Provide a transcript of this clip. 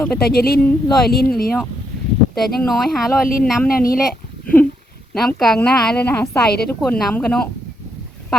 เป็นตาจะลิ้นลอยลิ้นอีหลีเนาะ แต่ยังน้อยหาลอยลิ้นน้ำแนวนี้แหละ น้ำกลางหน้าเลยนะคะใส่ได้ทุกคนน้ำกันเนาะ